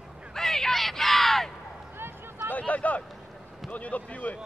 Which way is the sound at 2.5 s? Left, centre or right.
Left.